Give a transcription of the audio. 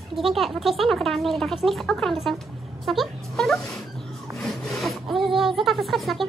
Die denken, wat heeft zij nou gedaan de hele dag? Heeft ze niks opgeruimd of zo? Snap je? Wat ik bedoel? Je zit daar verschut, snap je?